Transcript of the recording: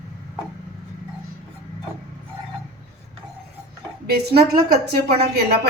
बेसनातला कच्चेपणा गेला.